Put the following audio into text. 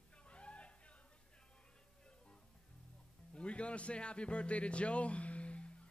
We're gonna say happy birthday to Joe.